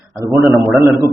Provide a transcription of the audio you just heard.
அதுபோன்று நம் உடலில் இருக்க.